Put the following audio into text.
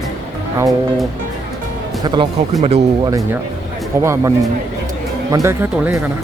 เอา แคตตาล็อกเขาขึ้นมาดูอะไรอย่างเงี้ย เพราะว่ามันได้แค่ตัวเลขอะนะ